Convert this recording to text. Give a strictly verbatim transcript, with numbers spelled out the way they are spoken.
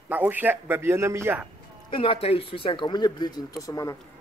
Na wohwɛ baabi ɛnam yi a, ɛnu ata yi su sɛ nka wɔnyɛ bridge nto so ma no.